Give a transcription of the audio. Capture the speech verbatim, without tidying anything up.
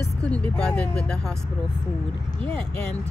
Just couldn't be bothered with the hospital food. Yeah, and